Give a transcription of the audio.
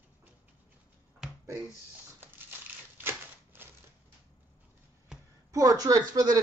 Base. Portraits for the